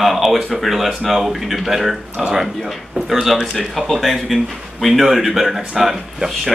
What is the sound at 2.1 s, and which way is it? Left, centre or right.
Speech, right.